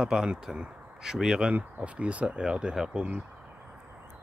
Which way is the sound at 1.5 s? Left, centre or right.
Right.